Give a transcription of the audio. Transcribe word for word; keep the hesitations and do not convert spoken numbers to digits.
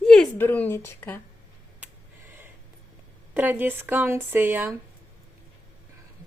Є брунічка. Традисканція.